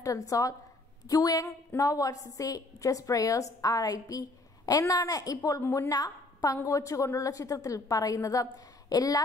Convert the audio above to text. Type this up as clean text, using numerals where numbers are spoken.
Soul, you young, no words say, just prayers, RIP എന്നാണ് ഇപ്പോൾ മുന്ന പങ്കുവച്ചുകൊണ്ടുള്ള ചിത്രത്തിൽ പറയുന്നത്. എല്ലാ